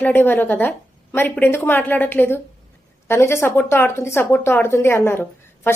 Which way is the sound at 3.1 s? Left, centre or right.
Left.